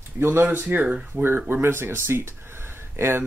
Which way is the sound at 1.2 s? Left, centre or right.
Right.